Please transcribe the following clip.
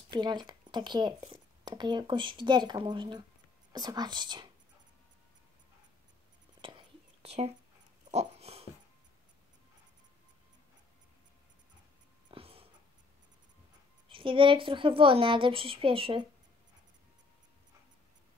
Spiralka, takiego świderka można. Zobaczcie. Czekajcie. O. Świderek trochę wolny, ale przyspieszy.